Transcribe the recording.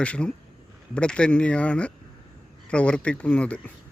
ഇവിടെ തന്നെയാണ് പ്രവർത്തിക്കുന്നത്.